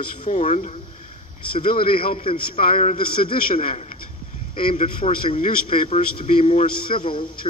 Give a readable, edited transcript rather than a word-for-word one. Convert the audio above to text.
Was formed, civility helped inspire the Sedition Act, aimed at forcing newspapers to be more civil to